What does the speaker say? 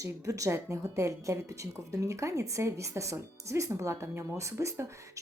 Бюджетний готель для відпочинку в Домінікані – це Вістасоль. Звісно, була там в ньому особисто.